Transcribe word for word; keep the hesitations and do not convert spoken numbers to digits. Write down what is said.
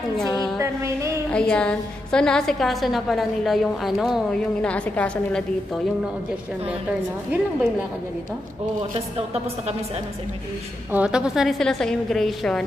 Niya. Ethan, my name. Ayan. So, naasikaso na pala nila yung ano, yung inaasikaso nila dito, yung no objection letter, no? Yun lang ba yung lakad niya dito? Oo, tas, tapos na kami sa ano sa immigration. Oh, tapos na rin sila sa immigration.